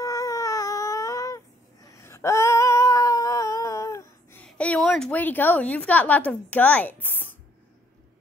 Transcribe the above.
Hey, Orange, way to go. You've got lots of guts.